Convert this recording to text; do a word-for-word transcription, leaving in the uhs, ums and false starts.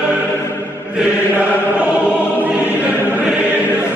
Det är blått i den.